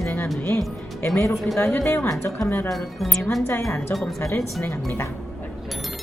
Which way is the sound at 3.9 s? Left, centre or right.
Left.